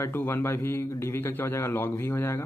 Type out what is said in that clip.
2 1 by v dv का क्या हो जाएगा, लॉग we हो जाएगा।